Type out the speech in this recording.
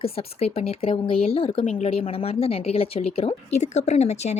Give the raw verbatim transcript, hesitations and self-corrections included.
Subscribe பண்ணியிருக்கிற உங்கள் எல்லாருக்கும் எங்களுடைய மனமார்ந்த நன்றிகளை சொல்லிக்கிறோம். இதுக்கப்புறம் நம்ம சேனல்.